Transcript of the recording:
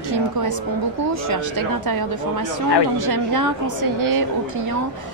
Qui me correspond beaucoup. Je suis architecte d'intérieur de formation, donc j'aime bien conseiller aux clients.